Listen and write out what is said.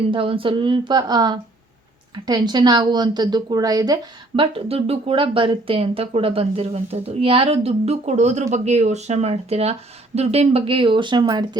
ಒಂದು ಸ್ವಲ್ಪ ಟೆನ್ಷನ್ ಆಗುವಂಥದ್ದು ಕೂಡ ಇದೆ. ಬಟ್ ದುಡ್ಡು ಕೂಡ ಬರುತ್ತೆ ಅಂತ ಕೂಡ ಬಂದಿರುವಂಥದ್ದು. ಯಾರು ದುಡ್ಡು ಕೊಡೋದ್ರ ಬಗ್ಗೆ ಯೋಚನೆ ಮಾಡ್ತೀರಾ, ದುಡ್ಡಿನ ಬಗ್ಗೆ ಯೋಚನೆ ಮಾಡ್ತೀರಾ.